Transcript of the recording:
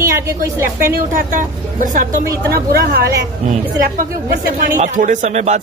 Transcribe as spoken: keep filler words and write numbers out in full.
आगे कोई स्लैपें नहीं उठाता। बरसातों में इतना बुरा हाल है कि स्लैपों के ऊपर से पानी। अब थोड़े समय बाद।